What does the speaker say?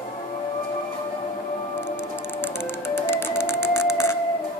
(no speech)